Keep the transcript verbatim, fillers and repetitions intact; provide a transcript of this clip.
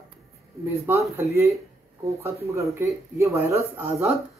मेज़बान खलिये को ख़त्म करके ये वायरस आज़ाद।